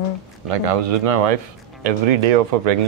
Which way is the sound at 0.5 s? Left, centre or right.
Right.